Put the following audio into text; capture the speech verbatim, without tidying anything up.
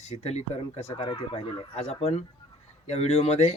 शीतलीकरण कसं करायचं ते पाहिलेलं आहे. आज आपण या व्हिडिओमध्ये.